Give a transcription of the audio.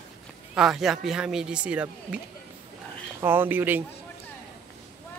Ah, yeah, behind me this is the big hall building.